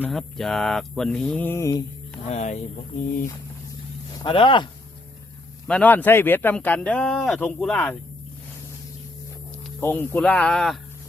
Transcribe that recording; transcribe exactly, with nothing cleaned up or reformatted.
นับจากวันนี้ ไอ้บ่มี มาเด้อ มานอนใส่เบ็ดนำกันเด้อทงกุลาทงกุลา